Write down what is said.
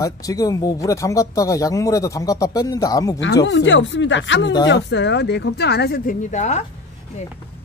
지금 뭐 물에 담갔다가 약물에다 담갔다 뺐는데 아무 문제 없어요. 아무 문제 없습니다. 아무 문제 없어요. 네, 걱정 안 하셔도 됩니다. 네.